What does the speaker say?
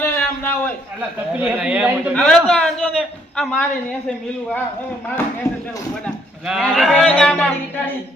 આમ ના હોય. અલા, તપેલી હપેલી લાઈન તો હવે તો આ જો ને, આ મારે નેસે મિલું, આ હવે મારે નેસે જવું પડે. ના, હવે આમાં.